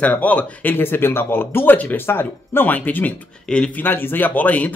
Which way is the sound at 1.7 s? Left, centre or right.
Left.